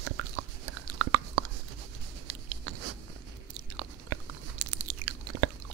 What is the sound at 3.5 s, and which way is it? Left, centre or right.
Chewing, right.